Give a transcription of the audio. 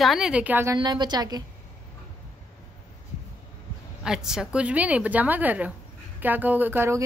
जाने दे, क्या करना है बचा के? अच्छा कुछ भी नहीं, जमा कर रहे हो, क्या करोगे?